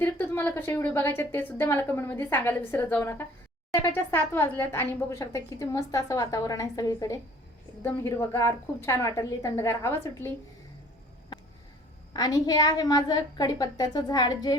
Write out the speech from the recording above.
व्यतिरिक्त तुम्हाला कसे व्हिडिओ बघायचे ते सुद्धा मला कमेंटमध्ये सांगायला विसरत जाऊ नका. संध्याकाळच्या 7 वाजल्यात आणि बघू शकता किती मस्त असं वातावरण आहे सगळीकडे, एकदम हिरवगार, खूप छान वाटली, थंडगार हवा सुटली. आणि हे आहे माझं कढीपत्त्याचं झाड, जे